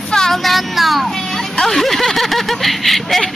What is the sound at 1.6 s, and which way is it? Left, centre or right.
Speech, centre.